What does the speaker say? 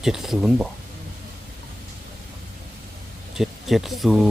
70 บ่ 770